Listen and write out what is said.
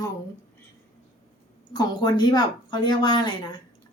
ของคนที่แบบเขาเรียกว่าอะไรนะ